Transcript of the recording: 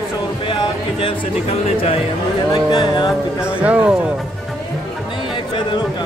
100 रुपये आपकी जेब से निकलने चाहिए, मुझे लगता है आप की तरह। नहीं, एक पैदलों का।